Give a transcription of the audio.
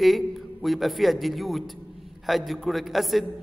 ويبقى فيها dilute hydrochloric acid.